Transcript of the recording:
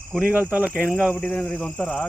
ಕುಣಿಗಲ್ ತಾಲೂಕು ಹೆಂಗಾಗ್ಬಿಟ್ಟಿದೆ ಅಂದರೆ ಇದೊಂಥರ.